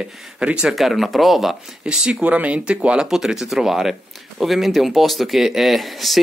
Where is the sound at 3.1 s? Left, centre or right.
Centre.